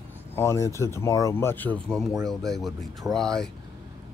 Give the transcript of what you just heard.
On into tomorrow, much of Memorial Day would be dry.